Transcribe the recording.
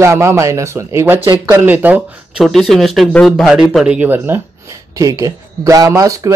Gamma minus 1। एक बार check कर लेता हूँ, छोटी सी मिस्टेक बहुत भारी पड़ेगी वरना। ठीक है, गामा स्क्वायर।